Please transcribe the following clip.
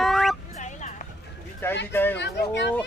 บ ดีใจดีใจโอ้